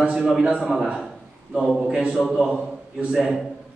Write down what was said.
衆の皆様がのご健勝と隆盛。